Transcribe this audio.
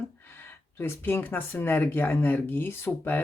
Tu jest piękna synergia energii, super.